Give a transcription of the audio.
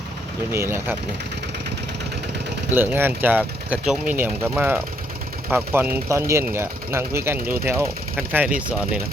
อยู่นี่แหละครับนี่ เลิกงานจากกระจกมีเนียมก็มา พักผ่อนตอนเย็นก็นั่งคุยกันอยู่แถวคันไข่รีสอร์ทนี่แหละ